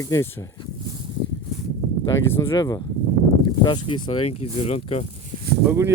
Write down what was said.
Piękniejsze. Tam gdzie są drzewa. I ptaszki, sarenki, zwierzątka. Ogólnie.